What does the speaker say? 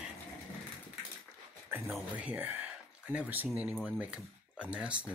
And over here. I never seen anyone make a nest.